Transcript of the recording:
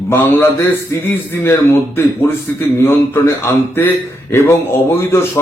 বাংলাদেশ 30 দিনের মধ্যে পরিস্থিতি নিয়ন্ত্রণে আনতে এবং অবৈধ।